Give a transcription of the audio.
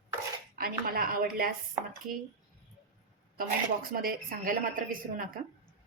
आणि मला आवडल्यास नक्की कमेंट बॉक्समध्ये सांगायला मात्र विसरू नका.